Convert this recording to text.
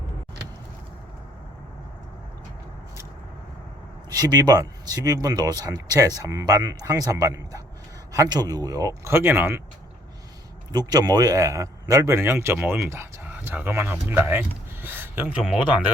12번도 산채 3반 항산반입니다. 한촉이고요. 크기는 6.5에 넓이는 0.5입니다. 자, 자그만 합니다. 0.5도 안.